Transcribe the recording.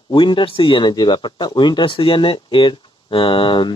winter সিজনে যে ব্যাপারটা, উইন্টার সিজনে এর